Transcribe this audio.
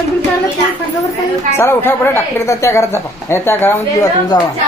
चला उठा पुढे, डॉक्टर येतात, त्या घरात जा. हे त्या घरामध्ये तुम्ही जावा.